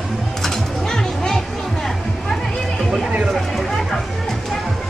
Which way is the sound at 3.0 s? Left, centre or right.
Right.